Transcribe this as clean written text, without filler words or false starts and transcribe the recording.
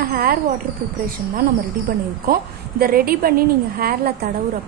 Hair water preparation தான் நம்ம ready பண்ணியிருக்கோம். இதை ரெடி பண்ணி நீங்கள் ஹேரில் தடவுறப்ப.